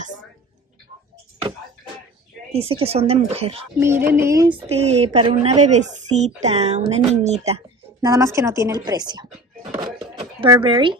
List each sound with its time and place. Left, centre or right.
2.5 s a woman's voice: right
3.8 s a woman's voice: centre